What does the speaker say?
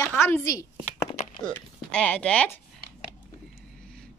Wir haben sie. Dad?